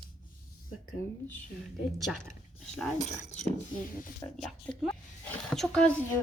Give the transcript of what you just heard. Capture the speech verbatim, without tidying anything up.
Bakın şöyle cart arkadaşlar. Cart şöyle yine de böyle yaptık mı? Çok az.